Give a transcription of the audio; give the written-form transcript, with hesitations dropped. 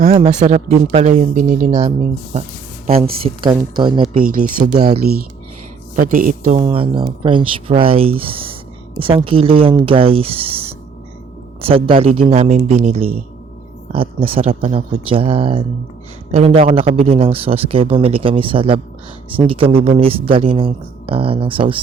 Masarap din pala yung binili naming pansit canton na pili sa Dali. Pati itong french fries. 1 kilo yan, guys. Sa Dali din namin binili. At nasarapan ako dyan. Pero hindi ako nakabili ng sauce kaya bumili kami sa lab. Hindi kami bumili sa Dali ng sauce.